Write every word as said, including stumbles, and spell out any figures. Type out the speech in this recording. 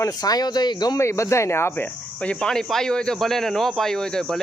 પણ સાયો તો એ ગમે એ બધાને આપે, પછી પાણી પાયું હોય તો ભલે ને ન પાયું હોય તો ભલે.